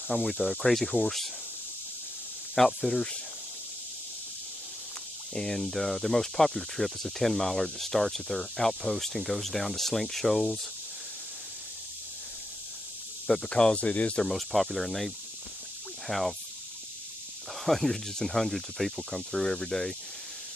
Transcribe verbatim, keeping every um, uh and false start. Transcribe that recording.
I'm with uh, Crazy Horse Outfitters, and uh, their most popular trip is a ten miler that starts at their outpost and goes down to Slink Shoals. But because it is their most popular and they have hundreds and hundreds of people come through every day,